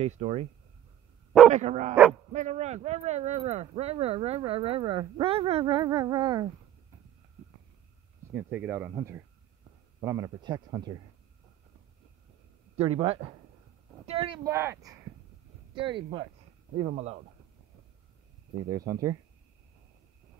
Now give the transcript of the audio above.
Hey, Story. Make a run! Make a run! Run, run, run, run, run, run, run, run, run, run, run, run, run, run, run. She's gonna take it out on Hunter, but I'm gonna protect Hunter. Dirty butt. Dirty butt! Dirty butt. Leave him alone. See, there's Hunter.